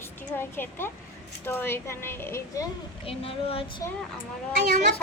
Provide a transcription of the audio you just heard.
Tasty হয় খেতে। তো এখানে এই যে এনারও আছে, আমারও আছে।